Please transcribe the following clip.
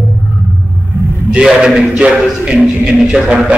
They are the mixtures in NHS.